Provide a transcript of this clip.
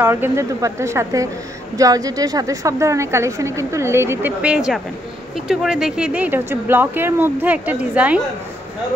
Organza দুপাট্টার সাথে, জর্জেটের সাথে সব ধরনের কালেকশনে কিন্তু লেডিতে পেয়ে যাবেন। একটু করে দেখিয়ে দিই, এটা হচ্ছে ব্লকের মধ্যে একটা ডিজাইন।